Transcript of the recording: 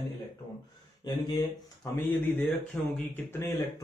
Electron, यानी कि हमें यदि दे रखे हो कि कितने इलेक्ट्रॉन।